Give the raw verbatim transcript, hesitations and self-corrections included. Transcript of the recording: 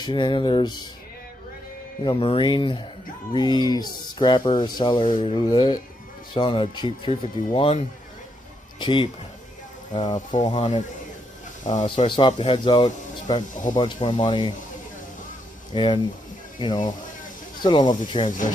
And then there's, you know, Marine re-scrapper seller selling a cheap three fifty-one, cheap, uh, full on it. Uh, so I swapped the heads out, spent a whole bunch more money, and you know, still don't love the transmission.